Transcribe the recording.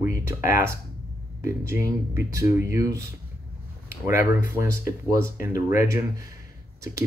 We to ask Beijing to use whatever influence it was in the region to keep.